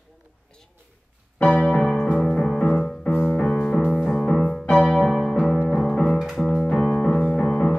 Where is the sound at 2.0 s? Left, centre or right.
Centre.